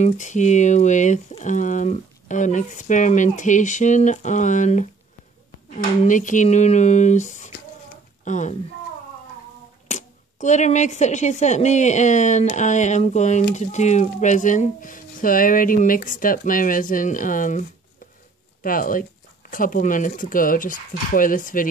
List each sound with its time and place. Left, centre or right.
0.0 s speech: left
6.0 s speech: left
9.8 s speech: left